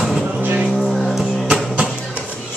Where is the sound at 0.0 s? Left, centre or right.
Centre.